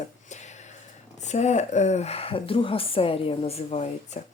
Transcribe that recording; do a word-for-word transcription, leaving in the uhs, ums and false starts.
Це е, друга серія називається.